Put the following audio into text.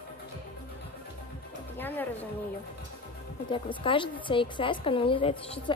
Я не розумію. От як ви скажете, це XS, але мені здається, що це.